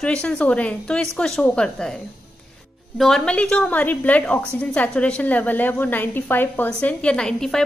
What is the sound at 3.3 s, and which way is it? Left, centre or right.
A woman's voice, centre.